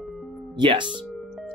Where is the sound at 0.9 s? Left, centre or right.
Centre.